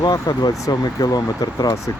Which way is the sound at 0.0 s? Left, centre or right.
Left.